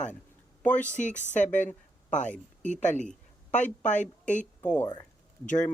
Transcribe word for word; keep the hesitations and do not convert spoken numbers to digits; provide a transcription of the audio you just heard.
four six seven five. Italy, five five eight four. Germany.